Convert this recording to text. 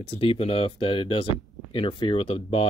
It's deep enough that it doesn't interfere with the body.